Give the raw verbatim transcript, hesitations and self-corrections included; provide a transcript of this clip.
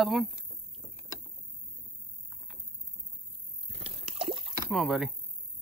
Another one. Come on, buddy.